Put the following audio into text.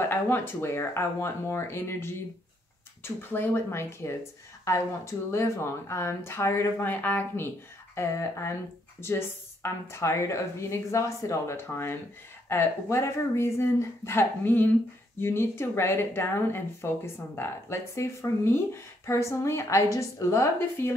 I want to wear. I want more energy to play with my kids. I want to live long. I'm tired of my acne. I'm tired of being exhausted all the time. Whatever reason that means, you need to write it down and focus on that. Let's say for me personally, I just love the feeling.